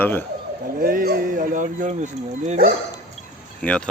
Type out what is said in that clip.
Abi. Ali, Ali abi görmesin ya. Neydi? Nihat.